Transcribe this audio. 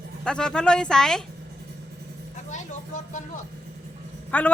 ตาสดพะโล้อยู่ไส เอาไว้หลบรถก่อนลูก พะ